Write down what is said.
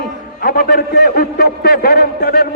আমাদেরকে উত্তপ্ত গরম তেলের।